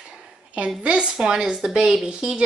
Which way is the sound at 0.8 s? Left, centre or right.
Right.